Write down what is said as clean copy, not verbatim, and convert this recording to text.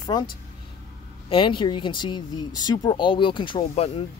Front. And here you can see the super all-wheel control button.